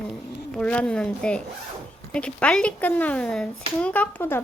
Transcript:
몰랐는데 이렇게 빨리 끝나면 생각보다.